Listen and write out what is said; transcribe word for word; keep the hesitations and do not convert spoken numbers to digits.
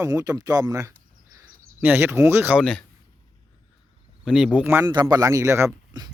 หูจอมๆนะ เนี่ยเฮ็ดหูคือเขาเนี่ย วันนี้บุกมันสำปะหลังอีกแล้วครับ